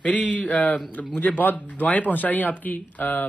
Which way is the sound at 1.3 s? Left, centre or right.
Left.